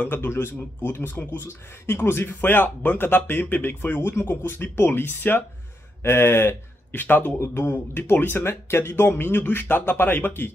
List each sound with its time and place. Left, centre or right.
0.0 s speech: left